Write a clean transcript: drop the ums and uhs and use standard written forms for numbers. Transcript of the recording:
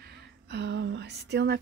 Still not.